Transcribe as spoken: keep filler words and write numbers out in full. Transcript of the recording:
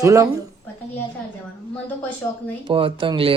શું લાવું? પતંગ લેવા ચાલ જવાનું. મને તો કોઈ શોખ નહીં. પતંગ લે.